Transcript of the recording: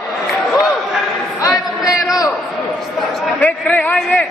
Ajmo, Pero! Petre, ajde!